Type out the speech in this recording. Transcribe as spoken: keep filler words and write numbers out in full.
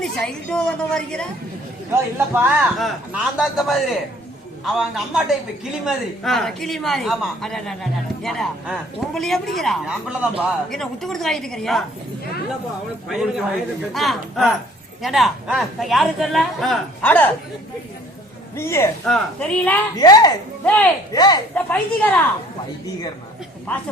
Cycle வந்த மாதிரி இருக்கிற. ஐயோ, இல்லப்பா, நான் தான் இந்த மாதிரி. அவன் அவங்க அம்மா டைப், கிளி மாதிரி. அட, கிளி மாதிரி. ஆமா. அட, அட, அட, அட. ஏடா, ஆ. உங்களை எப்படிங்கிறா? என் பிள்ளைதான்ப்பா. என்ன விட்டு கொடுத்து வாங்கிட்டு இருக்கிறியா? ஆ. ஏடா, ஆ. நான் யாரு தெரியல? அட நீயே. தெரியல. ஏய். டேய். ஏய். இந்த பைத்தியக்காரா. பைத்தியக்காரனா? பாச.